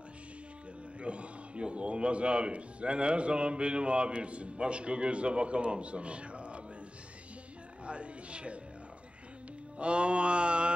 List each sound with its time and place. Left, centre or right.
1.0 s speech: right
7.8 s a sound: right
9.8 s speech: right